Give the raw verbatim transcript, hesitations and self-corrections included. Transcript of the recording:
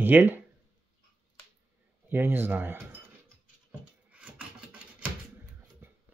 Гель? Я не знаю.